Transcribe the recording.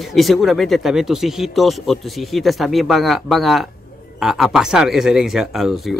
Y seguramente también tus hijitos o tus hijitas también van a pasar esa herencia a los hijos.